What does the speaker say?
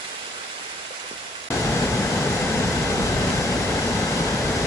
(no speech)